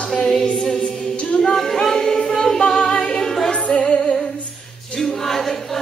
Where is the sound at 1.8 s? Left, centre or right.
Centre.